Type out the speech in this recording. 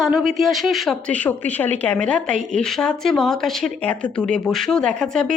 মানব ইতিহাসের সবচেয়ে শক্তিশালী ক্যামেরা, তাই এর সাহায্যে মহাকাশের এত দূরে বসেও দেখা যাবে।